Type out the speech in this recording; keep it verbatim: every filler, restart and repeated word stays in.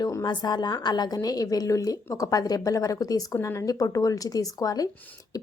మసాలా అలాగనే వెల్లుల్లి ఒక పది రెబ్బల వరకు తీసుకున్నానండి. పొట్టు ఒలిచి తీసుకోవాలి.